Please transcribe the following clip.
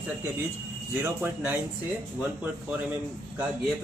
के बीच 0.9 से 1.4 mm का गैप।